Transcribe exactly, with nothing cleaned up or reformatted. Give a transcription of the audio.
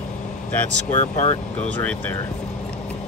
That square part goes right there.